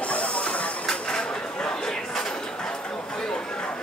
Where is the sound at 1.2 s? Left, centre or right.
Centre.